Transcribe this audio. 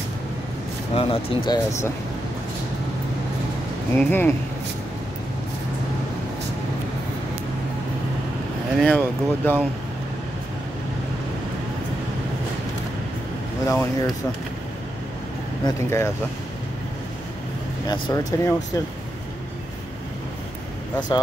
No, nothing I sir. Anyhow, go down. Go down here, so. Nothing kaya, sir. Yeah, search anyhow still. That's all.